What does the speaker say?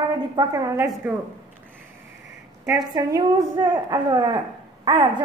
Di Pokémon Let's Go. Terza news, allora, ah, già.